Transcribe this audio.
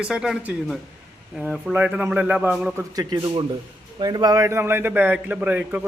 ആയിട്ടാണ് ചെയ്യുന്നത്. ഫുള്ളായിട്ട് നമ്മളെല്ലാ ഭാഗങ്ങളൊക്കെ ചെക്ക് ചെയ്തുകൊണ്ട്. അപ്പോൾ അതിന്റെ ഭാഗമായിട്ട് നമ്മളതിന്റെ ബാക്കിലെ ബ്രേക്കൊക്കെ.